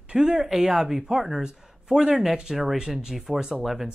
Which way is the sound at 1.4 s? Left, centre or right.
Centre.